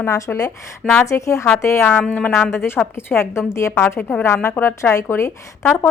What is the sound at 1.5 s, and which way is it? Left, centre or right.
Speech, left.